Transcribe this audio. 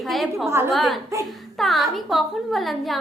হায় ভগবান, তা আমি কখন বললাম যে?